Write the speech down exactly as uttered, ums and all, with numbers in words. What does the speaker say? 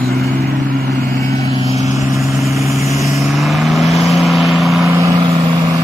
(no speech)